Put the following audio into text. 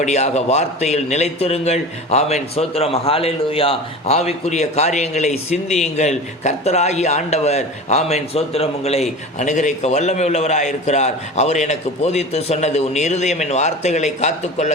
படியாக வார்த்தையில் நிலைத்திருங்கள். ஆமென், சோத்திரம், ஹல்லேலூயா. ஆவிக்குரிய காரியங்களை சிந்தியுங்கள். கர்த்தராகிய ஆண்டவர், ஆமென், சோத்திரம், உங்களை அனுகிரகிக்க வல்லமை உள்ளவராக இருக்கிறார். அவர் எனக்கு போதித்து சொன்னது, உன் இருதயம் என் வார்த்தைகளை காத்துக்கொள்ள.